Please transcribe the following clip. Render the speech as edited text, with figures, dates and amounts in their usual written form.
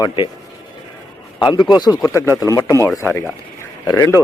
అంటే అందుకోసం కృతజ్ఞతలు మొట్టమొదటిసారిగా. రెండో.